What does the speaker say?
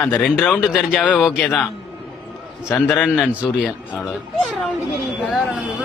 அந்த ரெண்டு round தெரிஞ்சாவே okay தான். சந்திரன் அண்ட் சூரியன், அவ்வளோ. ரவுண்டு தெரியுது.